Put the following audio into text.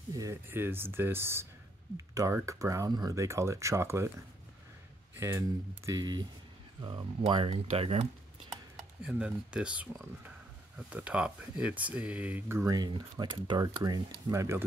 It is this dark brown, or they call it chocolate in the wiring diagram. And then this one at the top, it's a green, like a dark green. You might be able to